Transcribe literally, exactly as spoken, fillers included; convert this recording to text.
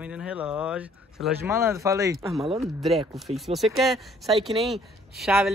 Vendendo relógio. Relógio de malandro, falei. Ah, malandreco, filho. Se você quer sair que nem chave.